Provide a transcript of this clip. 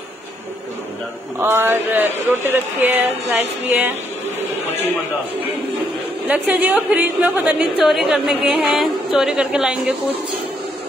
और रोटी रखी है, राइस भी है। लक्ष्य जी वो फ्रिज में पता नहीं चोरी करने गए हैं, चोरी करके लाएंगे कुछ।